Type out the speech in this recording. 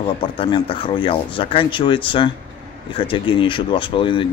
В апартаментах «Роял» заканчивается. И хотя Геня еще 2,5